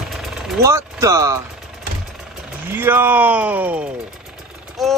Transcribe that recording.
What the? Yo!